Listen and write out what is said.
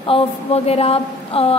वगैरह।